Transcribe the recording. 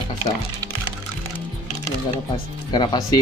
Kasar. Garam pasir.